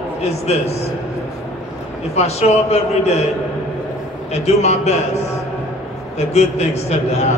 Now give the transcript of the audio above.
Is this: if I show up every day and do my best, then good things tend to happen.